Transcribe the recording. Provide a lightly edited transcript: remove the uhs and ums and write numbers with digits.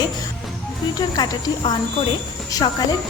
Computer কাঁটাটি on করে সকালের।